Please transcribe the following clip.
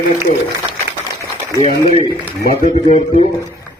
మీ అందరి మద్దతు కోరుతూ.